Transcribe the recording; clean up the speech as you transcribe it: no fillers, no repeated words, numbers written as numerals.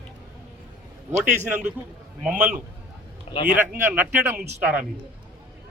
ఓటేసినందుకు మమ్మల్ని ఈ రకంగా నట్టేట ముంచుతారా మీరు?